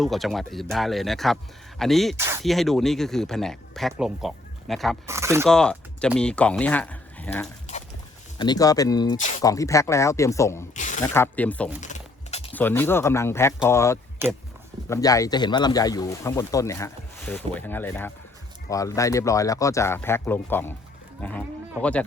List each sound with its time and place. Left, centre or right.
0.0 s speech: centre
5.5 s speech: centre
10.8 s a sound: left
11.0 s speech: centre
11.8 s a sound: left
12.5 s speech: centre